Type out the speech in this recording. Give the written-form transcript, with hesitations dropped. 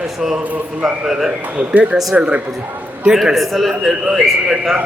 Show full ಆಗ್ತಾ ಇದೆ. Theatre ಹೆಸರು ಹೇಳ್ರಿ ಅಪ್ಪಾಜಿ, theatre. SLN theatre, Hesaraghatta.